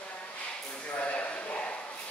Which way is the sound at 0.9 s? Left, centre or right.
Left.